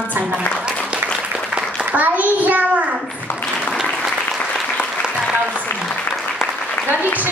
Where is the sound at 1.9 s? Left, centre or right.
Right.